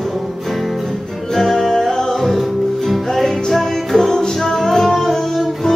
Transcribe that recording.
แล้ว ให้ใจของฉัน